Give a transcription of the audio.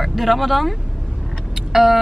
De Ramadan.